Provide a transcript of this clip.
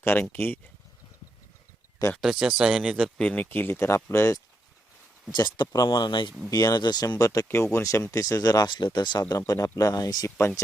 कारण की ट्रॅक्टरच्या सहाय्याने जर पेरणी केली तर आपलं जास्त प्रमाणात बियाणं जर 100% उगवण क्षमतेचं जर असलं तर साधारणपणे आपलं 80-85.